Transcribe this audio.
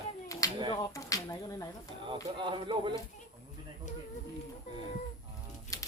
นี่ก็ออกครับไหนๆก็ไหนๆแล้ว เอาเถอะเอาให้มันโล่งไปเลย ของลุงวินัยเขาเก็บอยู่ที่